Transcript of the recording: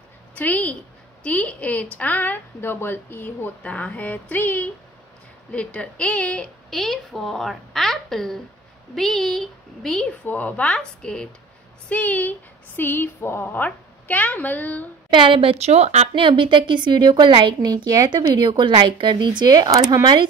3, THREE होता है 3। Letter A, A for apple. B, B for basket. C, C for camel. प्यारे बच्चों, आपने अभी तक इस वीडियो को लाइक नहीं किया है तो वीडियो को लाइक कर दीजिए और हमारे।